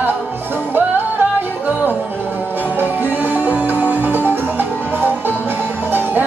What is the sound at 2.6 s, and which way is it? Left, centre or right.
Music, right.